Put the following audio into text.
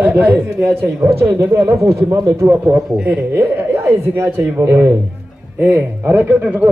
Haizi niacha hivyo. Wacha endelee, alafu usimame tu hapo hapo. Haizi niacha hivyo. Harakati tuko.